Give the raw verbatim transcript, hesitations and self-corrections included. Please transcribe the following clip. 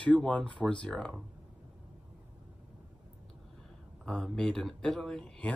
two one four zero. Uh, made in Italy, hand.